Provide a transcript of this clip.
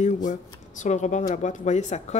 Ou sur le rebord de la boîte, vous voyez, ça colle.